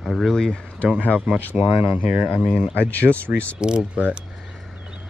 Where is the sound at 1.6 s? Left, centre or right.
Right.